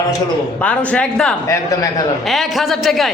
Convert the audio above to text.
1200 1200 একদম। একদম 1000। 1000 টাকায়।